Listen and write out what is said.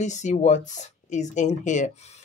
See what is in here.